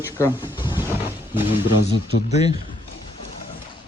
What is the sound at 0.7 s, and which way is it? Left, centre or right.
Vehicle, centre.